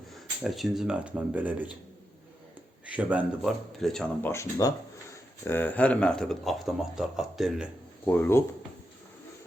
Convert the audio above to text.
Və ikinci mərtəbənin belə bir şüşəbəndi var pilləkənin başında. Hər mərtəbədə avtomatlar atdelli qoyulub.